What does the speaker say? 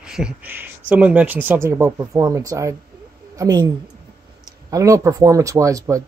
Someone mentioned something about performance. I mean, I don't know performance-wise, but